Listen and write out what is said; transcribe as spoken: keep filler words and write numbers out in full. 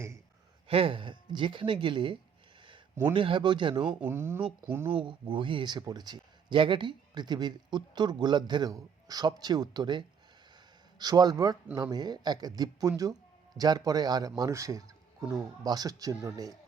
হ্যাঁ, যেখানে গেলে মনে হবে যেন অন্য কোনো গ্রহে এসে পড়েছি। জায়গাটি পৃথিবীর উত্তর গোলার্ধেরও সবচেয়ে উত্তরে সোয়ালবার্ড নামে এক দ্বীপপুঞ্জ, যার পরে আর মানুষের কোনো বাসচিহ্ন নেই।